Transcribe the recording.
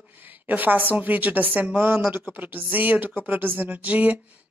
Eu faço um vídeo da semana, do que eu produzi, do que eu produzi no dia.